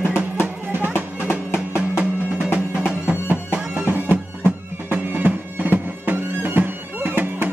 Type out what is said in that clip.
(no speech)